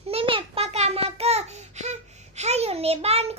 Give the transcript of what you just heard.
ใน map ปากกา marker ถ้าอยู่ในบ้าน